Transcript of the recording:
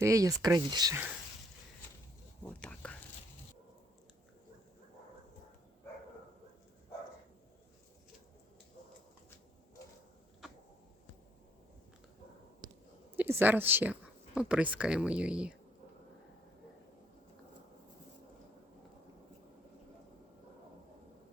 Яскравіше. Отак. І зараз ще оприскаємо її.